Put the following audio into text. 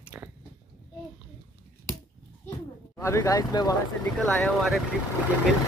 अभी गाइस मैं वहाँ से निकल आया हूँ और एक लिफ्ट मुझे मिल।